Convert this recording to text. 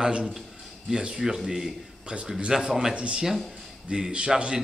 Rajoute bien sûr presque des informaticiens, des chargés.